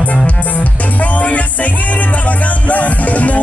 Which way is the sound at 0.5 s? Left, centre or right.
Left.